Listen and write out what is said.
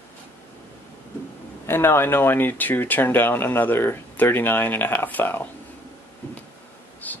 And now I know I need to turn down another 39.5 thou. So.